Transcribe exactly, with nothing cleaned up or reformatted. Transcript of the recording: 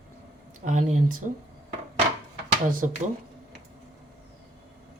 Onions, పసుపు.